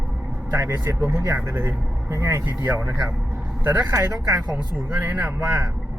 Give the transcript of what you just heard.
จ่ายเบ็ดเสร็จรวมทุกอย่างไปเลยง่ายๆทีเดียวนะครับ แต่ถ้าใครต้องการของศูนย์ก็แนะนำว่า